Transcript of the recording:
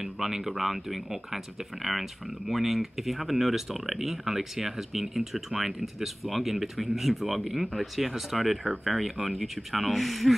Running around doing all kinds of different errands from the morning. If you haven't noticed already, Alexia has been intertwined into this vlog in between me vlogging. Alexia has started her very own YouTube channel.